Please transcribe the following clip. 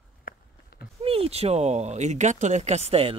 Micio, il gatto del castello.